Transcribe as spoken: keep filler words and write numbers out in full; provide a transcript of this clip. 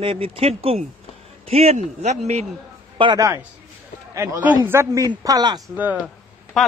Name is Thiên Cung. Thiên, that mean paradise. And Cung, that mean palace. The.